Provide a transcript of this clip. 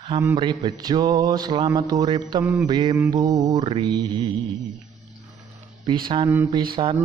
Amrih bejo slamet urip tembe mburi. Pisan-pisan.